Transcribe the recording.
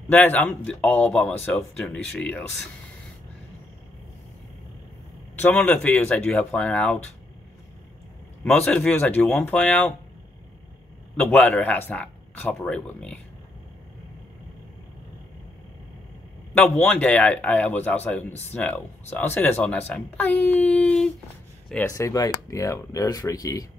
Guys, I'm all by myself doing these videos. Some of the videos I do have planned out. Most of the videos I do want to plan out, the weather has not cooperated with me. Now, one day I was outside in the snow. So I'll say this all next time. Bye! Yeah, say bye. Yeah, there's Freaky.